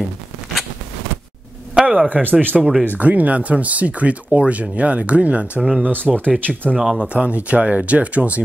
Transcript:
Evet arkadaşlar, işte buradayız. Green Lantern Secret Origin, yani Green Lantern'ın nasıl ortaya çıktığını anlatan hikaye. Geoff Johns.